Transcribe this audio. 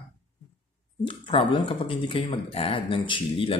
No problem kapag hindi kayo mag-add ng chili.